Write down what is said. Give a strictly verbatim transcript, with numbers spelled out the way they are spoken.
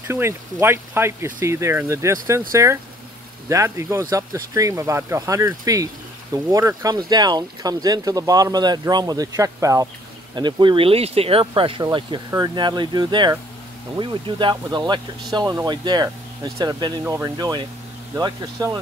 Two inch white pipe you see there in the distance there, that goes up the stream about a hundred feet. The water comes down, comes into the bottom of that drum with a check valve, and if we release the air pressure like you heard Natalie do there, and we would do that with an electric solenoid there instead of bending over and doing it. The electric solenoid.